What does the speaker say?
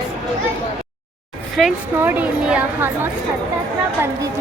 Friends, ನೋಡಿ, ಇಲ್ಲಿ almost ಹತ್ರ ಹತ್ರ ಬಂದಿದ್ದೀವಿ.